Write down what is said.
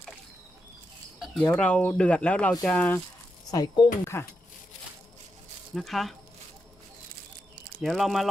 เดี๋ยวเราเดือดแล้วเราจะใส่กุ้งค่ะ นะคะ เดี๋ยวเรามา